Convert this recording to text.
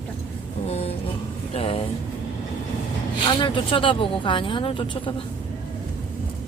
그래. 하늘도 쳐다보고 가니 하늘도 쳐다봐.